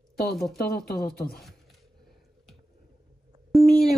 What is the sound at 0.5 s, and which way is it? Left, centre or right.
Speech, left.